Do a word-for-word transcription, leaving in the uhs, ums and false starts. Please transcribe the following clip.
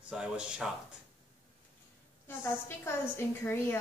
So I was shocked. Yeah, that's because in Korea,